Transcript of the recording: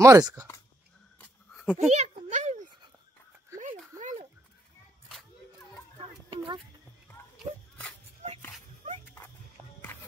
मार इसका। भैया को मारो, मारो, मारो।